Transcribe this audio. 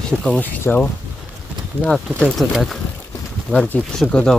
Się komuś chciało. No a tutaj to tak bardziej przygodowo.